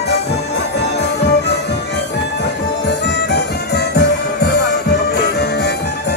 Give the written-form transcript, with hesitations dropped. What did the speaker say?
(no speech)